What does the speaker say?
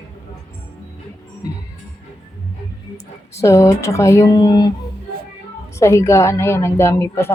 So, tsaka yung sa higaan, ayan, ang dami pa sa